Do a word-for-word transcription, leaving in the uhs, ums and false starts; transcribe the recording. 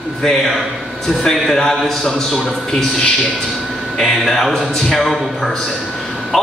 There to think that I was some sort of piece of shit and that I was a terrible person.